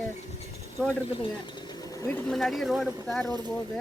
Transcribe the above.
Road இருக்குதுங்க. வீட்டுக்கு முன்னாடியே ரோடு, தார் ரோடு போகுது.